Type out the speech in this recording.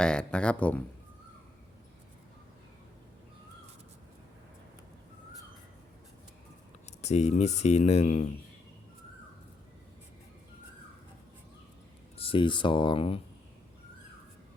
8 นะครับผม 4 มี 41 42